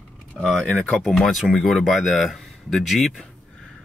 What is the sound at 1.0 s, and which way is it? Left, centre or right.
Speech, centre.